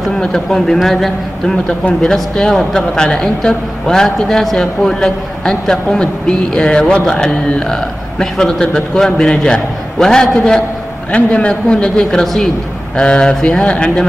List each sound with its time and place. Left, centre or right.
0.2 s a man's voice: centre
1.7 s speech: centre